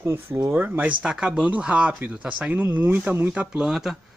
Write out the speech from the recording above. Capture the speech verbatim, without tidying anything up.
Com flor, mas está acabando rápido, tá saindo muita, muita planta.